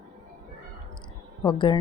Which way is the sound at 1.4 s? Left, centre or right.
Centre.